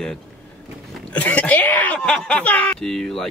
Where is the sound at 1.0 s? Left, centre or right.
Left.